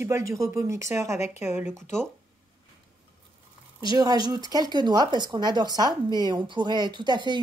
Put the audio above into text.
Bol du robot mixeur avec le couteau. Je rajoute quelques noix parce qu'on adore ça, mais on pourrait tout à fait